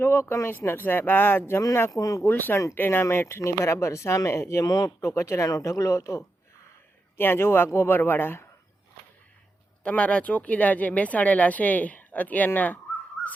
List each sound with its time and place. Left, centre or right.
0.0 s speech: left
1.9 s speech: left
2.2 s speech: left
4.6 s speech: left
5.0 s speech: left
5.5 s speech: left
7.2 s speech: left
9.8 s speech: centre